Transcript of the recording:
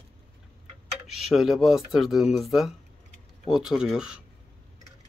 Şöyle bastırdığımızda oturuyor.